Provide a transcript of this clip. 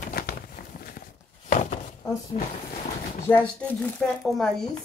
Ensuite, j'ai acheté du pain au maïs.